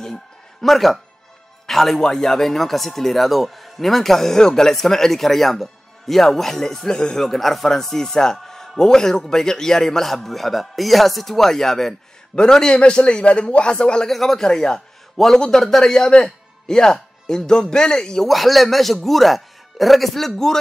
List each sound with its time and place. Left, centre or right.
0.0 s music: centre
1.7 s a man's voice: centre
14.1 s speech: centre
18.3 s speech: centre